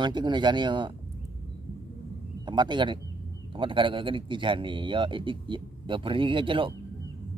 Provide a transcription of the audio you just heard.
Mancing ngene jane ya tempatnya kan tempat gara-gara iki jane ya beri iki celuk.